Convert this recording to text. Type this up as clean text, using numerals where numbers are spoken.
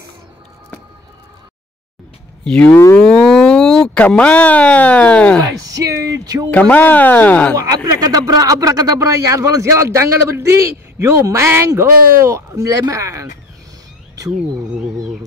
You come on. Come on. Abracadabra, abracadabra, you mango, lemon. Two.